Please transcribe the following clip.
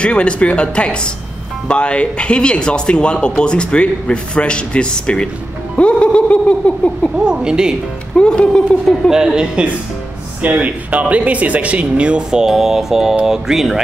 When the spirit attacks by heavy exhausting one opposing spirit, refresh this spirit. Oh, indeed. That is scary. Now, Blademaze is actually new for green, right?